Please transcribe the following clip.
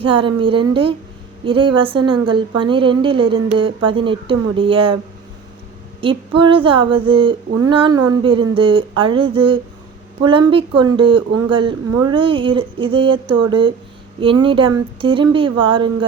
அதிகாரம் 2, இறைவசனங்கள் 12-18 முடிய. இப்பொழுதாவது உண்ணா நோன்பிருந்து அழுது புலம்பிக்கொண்டு உங்கள் முழு இதயத்தோடு என்னிடம் திரும்பி வாருங்கள்.